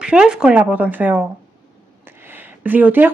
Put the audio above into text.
πιο εύκολα από τον Θεό. Διότι